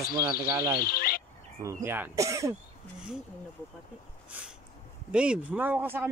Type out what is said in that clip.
Muna, Tagalan. Yan. Yung nabupati. Babe, mawa ka sa.